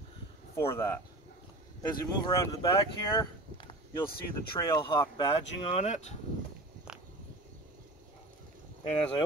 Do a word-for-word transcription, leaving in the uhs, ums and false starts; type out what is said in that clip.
for that. As you move around to the back here, you'll see the Trailhawk badging on it. And as I